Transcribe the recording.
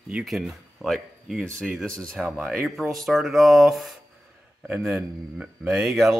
You can see this is how my April started off, and then May got a